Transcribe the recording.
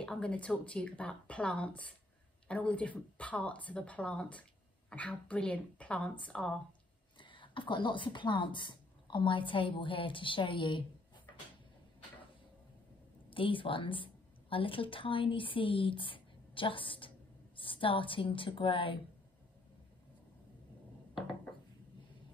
I'm going to talk to you about plants and all the different parts of a plant and how brilliant plants are. I've got lots of plants on my table here to show you. These ones are little tiny seeds just starting to grow.